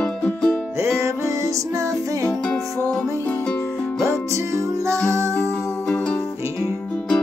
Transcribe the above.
There is nothing for me but to love you.